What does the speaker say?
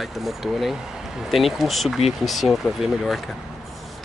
Baita motor, hein? Não tem nem como subir aqui em cima pra ver melhor, cara.